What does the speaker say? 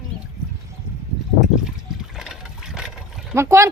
मग कोण?